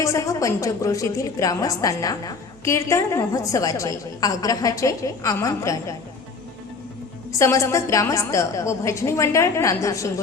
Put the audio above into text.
सह पंचक्रोशीतील ग्रामस्थांना कीर्तन महोत्सवाचे आग्रहाचे आमंत्रण. समस्त ग्रामस्थ व भजनी मंडळ नांदूर.